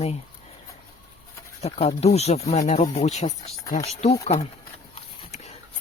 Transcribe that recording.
Така дуже в мене робоча ця штука.